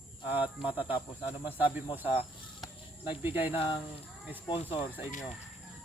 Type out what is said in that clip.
At matatapos. Ano masabi mo sa nagbigay ng sponsor sa inyo?